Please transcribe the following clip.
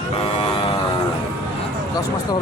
10 মাস তো।